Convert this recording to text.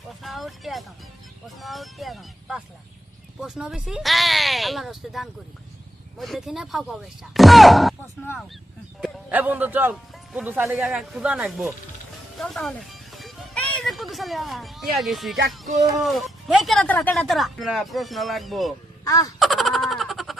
প্রশ্ন আউট টিয়া কামাই, প্রশ্ন আউট টিয়া কামাই 5 লাখ। প্রশ্ন বেশি আল্লাহর হস্তে দান করি, মধ্যে কিনে ফাও ফাও বেশা। প্রশ্ন আউট। এ বন্ধু, চল কুদু সালি কাকা খুঁজা নাকবো। চল তাহলে। এই যে কুদু সালে। ইয়া গেছি কাকু। এই কেডা তোরা, কেডা তোরা? আমরা প্রশ্ন লাগবো। আহ।